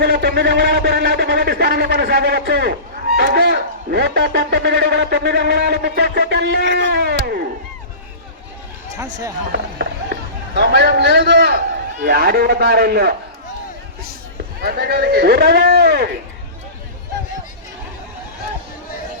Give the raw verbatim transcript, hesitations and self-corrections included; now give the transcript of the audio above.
తొమ్మిది అంగుళాల దూరం లాగి మొదటి స్థానంలో కొనసాగవచ్చు. నూట పంతొమ్మిది అడుగుల తొమ్మిది అంగుళాలు ముప్పై సెకండ్లు. సమయం లేదు. యాడి ఉన్నారు? ఇరవై.